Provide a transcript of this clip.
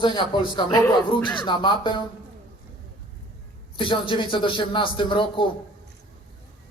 Polska mogła wrócić na mapę. W 1918 roku.